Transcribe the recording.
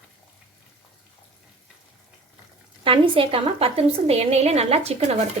தண்ணி சேர்க்காம 10 நிமிஷம் இந்த எண்ணெயிலே நல்லா சிக்கனை வறுத்து.